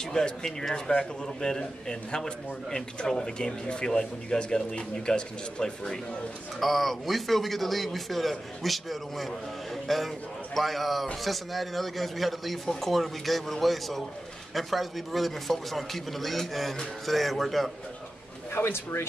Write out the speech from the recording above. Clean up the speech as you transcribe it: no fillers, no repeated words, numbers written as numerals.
You guys pin your ears back a little bit, and how much more in control of a game do you feel like when you guys got a lead and you guys can just play free? We feel we get the lead, we feel that we should be able to win. And like Cincinnati and other games, we had the lead fourth quarter, we gave it away. So in practice, we've really been focused on keeping the lead, and today it worked out. How inspirational.